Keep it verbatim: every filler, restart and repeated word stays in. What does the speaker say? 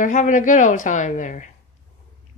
They're having a good old time there.